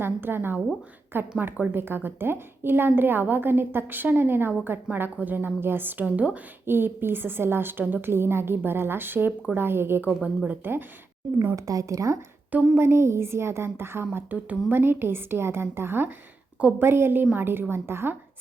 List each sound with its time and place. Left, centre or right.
0.0 s a woman's voice: right
10.2 s a woman's voice: centre
11.5 s a woman's voice: right
12.5 s a woman's voice: right
12.8 s a woman's voice: right
14.3 s a woman's voice: right
14.8 s a woman's voice: right